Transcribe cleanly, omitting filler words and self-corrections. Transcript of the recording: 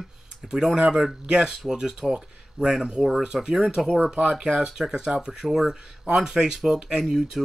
If we don't have a guest, we'll just talk random horror. So if you're into horror podcasts, check us out for sure on Facebook and YouTube.